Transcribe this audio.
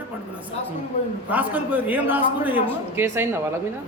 పండుకున్నారు sir. రాసుకొని పోయారు. ఏం రాసుకున్నారు ఏమో. కేసు అయిందా వాళ్ళ మీద?